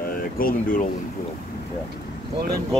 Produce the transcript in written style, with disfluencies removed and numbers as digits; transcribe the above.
Golden Doodle and Poodle. Yeah. Golden.